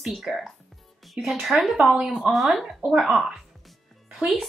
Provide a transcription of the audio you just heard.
Speaker. You can turn the volume on or off. Please